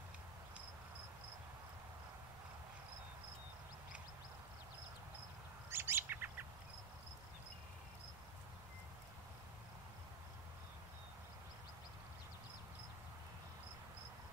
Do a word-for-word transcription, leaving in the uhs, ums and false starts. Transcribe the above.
(no speech)